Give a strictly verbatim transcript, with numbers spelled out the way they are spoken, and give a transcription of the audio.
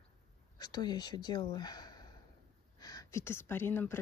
Что я еще делала? Фитоспорином.